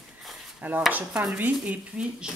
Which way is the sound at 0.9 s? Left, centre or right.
Right.